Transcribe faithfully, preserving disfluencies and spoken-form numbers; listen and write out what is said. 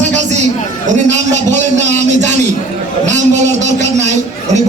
কাছাকাছি, উনি নামটা বলেন না, আমি জানি, নাম বলার দরকার নাই। উনি।